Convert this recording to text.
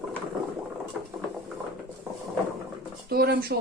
Doğramış.